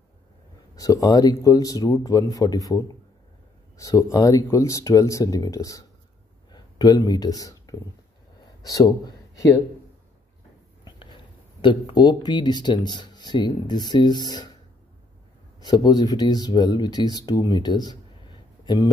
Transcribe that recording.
So R equals root 144. So R equals 12 centimeters, 12 meters. So here the OP distance, see, this is, suppose if it is well, which is 2 meters, ML.